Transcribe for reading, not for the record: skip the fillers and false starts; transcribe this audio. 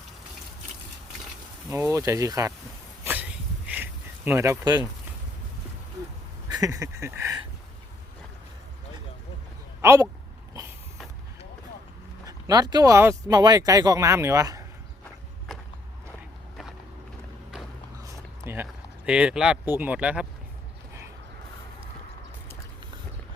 โอ้ใจสิขาด หน่วยดับเพลิง เอาบัก น็อตก็ว่าเอามาไว้ไกลกองน้ำนี่วะ นี่ฮะ เทราดปูนหมดแล้วครับ